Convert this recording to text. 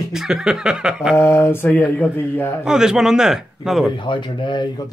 So yeah, you got the. Oh, there's one on there. Another one. The Hydra there. You got.